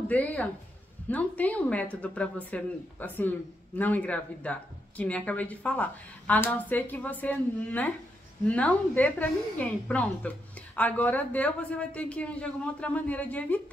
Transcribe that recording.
Aldeia não tem um método para você, assim, não engravidar, que nem acabei de falar. A não ser que você, né, não dê pra ninguém, pronto. Agora deu, você vai ter que arranjar alguma outra maneira de evitar.